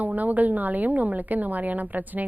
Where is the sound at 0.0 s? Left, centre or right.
Right.